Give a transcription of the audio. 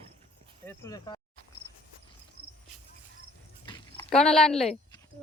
कोणाला आणलंय?